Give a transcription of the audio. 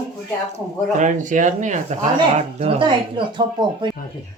ખૂટે આખું વરસ. ત્રણ ચાર નહીં, આ તો 8 10. હાલે, હું તો એટલો થપ્પો.